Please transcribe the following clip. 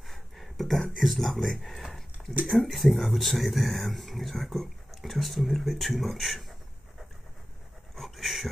But that is lovely. The only thing I would say there is I've got just a little bit too much of this.